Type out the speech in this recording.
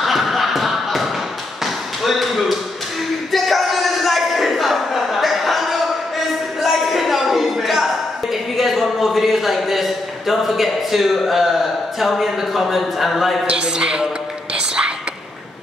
Where did you go? The candle is lighting up. The candle is lighting up. He's got. If you guys want more videos like this, don't forget to tell me in the comments and like the video. Dislike.